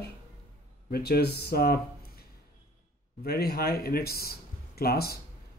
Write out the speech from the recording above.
which is very high in its class.